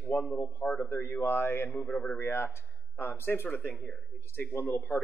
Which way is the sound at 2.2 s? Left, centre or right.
Left.